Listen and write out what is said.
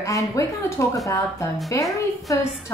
And we're going to talk about the very first